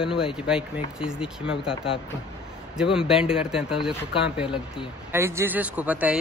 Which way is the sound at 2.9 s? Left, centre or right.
Centre.